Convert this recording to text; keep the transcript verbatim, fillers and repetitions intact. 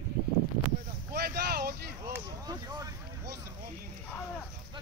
Ko je dao, Ogi? Osam, Ogi.